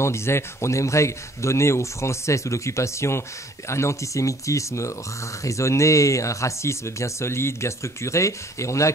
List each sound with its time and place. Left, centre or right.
0.0 s speech: left